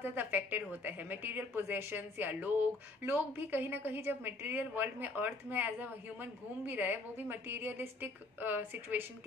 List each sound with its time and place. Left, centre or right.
0.0 s a woman's voice: right